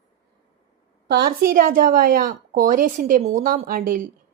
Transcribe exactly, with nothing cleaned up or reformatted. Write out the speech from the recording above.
പാർസി രാജാവായ കോരേശിന്റെ മൂന്നാം ആണ്ടിൽ.